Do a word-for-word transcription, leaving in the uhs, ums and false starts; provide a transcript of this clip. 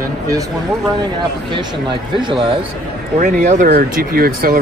Is when we're running an application like Visualize or any other G P U accelerator.